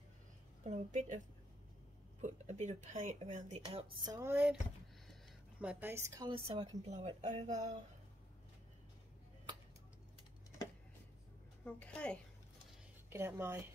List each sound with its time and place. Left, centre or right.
0.7 s speech: right
2.2 s speech: right; by 4.6 s centre
5.6 s speech: centre; by 7.7 s right
11.6 s a woman's voice: centre
13.1 s speech: centre